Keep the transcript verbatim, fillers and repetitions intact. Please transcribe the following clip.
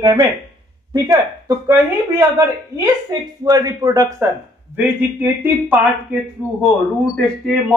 Gamete, ठीक है। तो कहीं भी अगर asexual reproduction vegetative part के थ्रू हो, रूट, स्टेम।